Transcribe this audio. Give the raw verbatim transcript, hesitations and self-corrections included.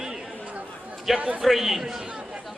Як українці.